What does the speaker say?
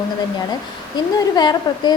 തന്നെയാണ്. ഇന്നൊരു വേറെ പ്രത്യേക.